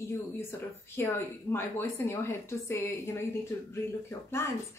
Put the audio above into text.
You sort of hear my voice in your head to say, you know, you need to relook your plans.